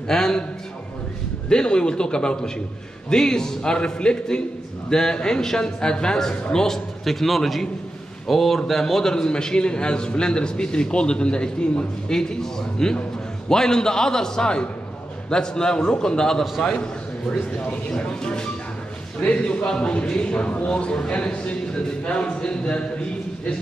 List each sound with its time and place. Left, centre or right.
0.1 s a man's voice: centre
1.5 s a man's voice: left
17.9 s a man's voice: left
19.1 s a man's voice: left